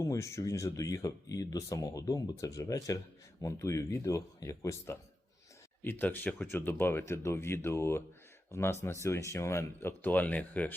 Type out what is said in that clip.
Думаю, що він вже доїхав і до самого дому, бо це вже вечір. Монтую відео якось так. І так, ще хочу додати до відео. В нас на сьогоднішній момент актуальних.